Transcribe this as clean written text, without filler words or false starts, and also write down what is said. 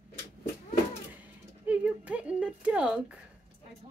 Are you petting the dog?